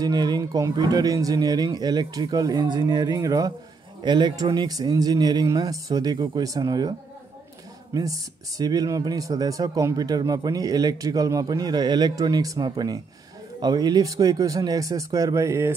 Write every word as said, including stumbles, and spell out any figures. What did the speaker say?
Engineering, computer engineering, electrical engineering र electronics इन्जिनियरिङमा सोधेको question हो यो। Mince सिभिलमा पनि सोधेको छ, कम्प्युटरमा पनि, इलेक्ट्रिकलमा पनि र इलेक्ट्रोनिक्समा पनि। अब इलिप्सको equation x square by a।